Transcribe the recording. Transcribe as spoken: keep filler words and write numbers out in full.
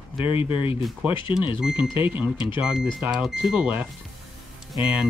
Very, very good question. Is we can take and we can jog this dial to the left, and